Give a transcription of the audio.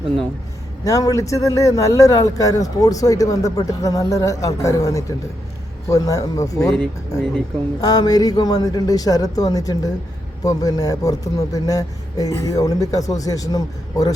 വന്നോ? ഞാൻ വിളിച്ചതിൽ നല്ലൊരാൾക്കാരും സ്പോർട്സുമായിട്ട് ബന്ധപ്പെട്ടിട്ടുള്ള നല്ലൊരു ആൾക്കാർ വന്നിട്ടുണ്ട്. Mary com. ആ, മേരി കോം വന്നിട്ടുണ്ട്, ശരത്ത് വന്നിട്ടുണ്ട്. ഇപ്പം പിന്നെ പുറത്തുനിന്ന് പിന്നെ ഈ ഒളിമ്പിക് അസോസിയേഷനും ഓരോ.